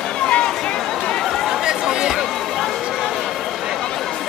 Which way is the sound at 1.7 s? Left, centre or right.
Centre.